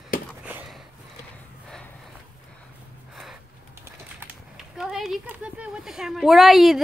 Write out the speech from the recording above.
Go ahead, you can flip it with the camera. What are you?